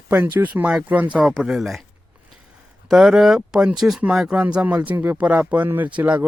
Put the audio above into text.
25 मायक्रॉनचा वापरलेला आहे. तर 25 मायक्रॉनचा मल्चिंग पेपर आपण मिरची लागवड.